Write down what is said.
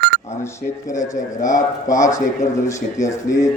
आणि शेतकऱ्याच्या घरात 5 एकर जरी शेती असली.